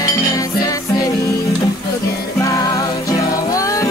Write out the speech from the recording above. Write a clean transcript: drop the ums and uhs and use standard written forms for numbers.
Necessities. Forget about your worries.